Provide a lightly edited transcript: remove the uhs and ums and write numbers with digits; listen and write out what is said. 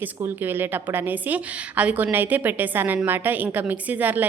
స్కూల్కి వెళ్ళేటప్పుడు అనేసి అవి కొన్ని అయితే పెట్టేశానమాట. ఇంకా మిక్సీ జార్లో.